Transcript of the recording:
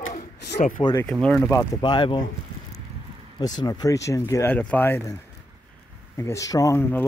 Stuff where they can learn about the Bible, listen to preaching, get edified, and get strong in the